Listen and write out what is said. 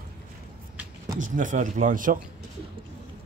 زدنا في هاد ال planche.